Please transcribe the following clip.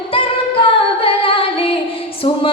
തരുൾ കാവലാലേ.